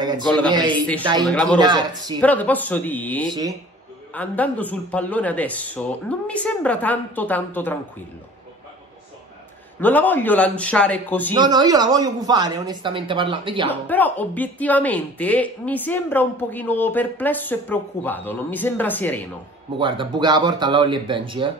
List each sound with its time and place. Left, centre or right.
0.2 s a man's voice: centre
0.5 s speech: centre
1.2 s a man's voice: centre
1.6 s speech: centre
2.1 s a woman's voice: centre
9.8 s a woman's voice: centre
11.3 s speech: centre
13.7 s a woman's voice: centre
19.8 s speech: centre